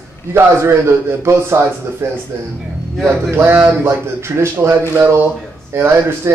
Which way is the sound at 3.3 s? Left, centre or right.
Right.